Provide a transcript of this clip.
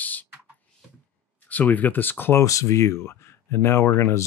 So we've got this close view, and now we're going to